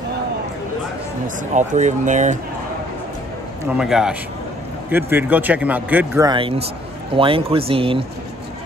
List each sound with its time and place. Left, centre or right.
1.7 s speech: centre
3.6 s a man's voice: centre